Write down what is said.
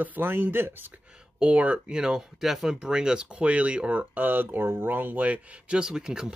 The flying disc. Or, you know, definitely bring us Quaily or Ugg or Wrong Way, just so we can